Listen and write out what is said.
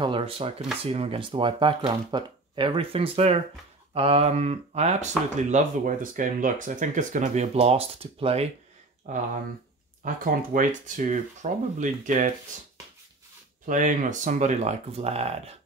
Color, so I couldn't see them against the white background, but everything's there. I absolutely love the way this game looks. I think it's going to be a blast to play. I can't wait to probably get playing with somebody like Vlad.